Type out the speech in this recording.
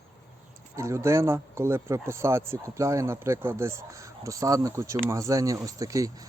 І людина, коли при посадці купляє, наприклад, десь в розсаднику чи в магазині ось такий